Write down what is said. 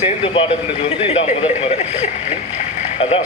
சேர்ந்து பாடுனது வந்து இதான் முதல் முறை. அதான்.